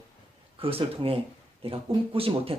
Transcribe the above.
그것을 통해 내가 꿈꾸지 못했던